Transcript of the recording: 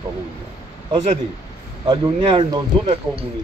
Catalunya. És a dir, allunyar-nos d'una comunitat.